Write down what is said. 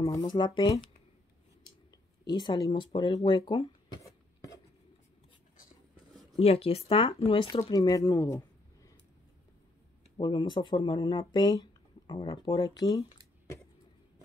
Formamos la P y salimos por el hueco. Y aquí está nuestro primer nudo. Volvemos a formar una P, ahora por aquí.